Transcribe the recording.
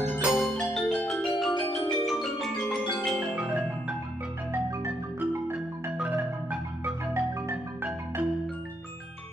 (no speech)